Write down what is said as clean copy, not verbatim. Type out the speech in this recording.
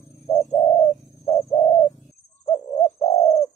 (no speech)